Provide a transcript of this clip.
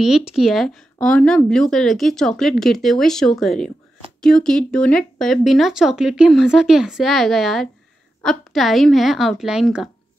Create किया है और ना ब्लू कलर की चॉकलेट गिरते हुए शो कर रही हूँ, क्योंकि डोनट पर बिना चॉकलेट के मज़ा कैसे आएगा यार। अब टाइम है आउटलाइन का।